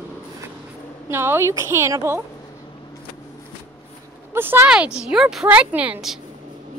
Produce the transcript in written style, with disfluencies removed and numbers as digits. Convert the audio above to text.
No, you cannibal. Besides, you're pregnant.